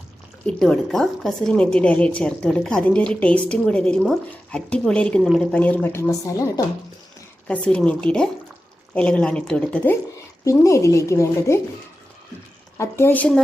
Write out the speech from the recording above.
ഇട്ട് കൊടുക്കാം. കസൂരി മേത്തിയുടെ ഇല ചേർത്ത് കൊടുക്കുക. അതിന്റെ ഒരു ടേസ്റ്റും കൂടെ വരുമ്പോൾ അടിപൊളിയായിരിക്കും നമ്മുടെ പനീർ ബട്ടർ മസാല കേട്ടോ. കസൂരി മേത്തിയുടെ ഇലകളാണ് ഇട്ട് കൊടുത്തത്. പിന്നെ ഇതിലേക്ക് വേണ്ടത് അത്യാവശ്യം.